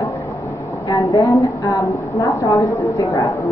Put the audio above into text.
And then last August at SIGGRAPH,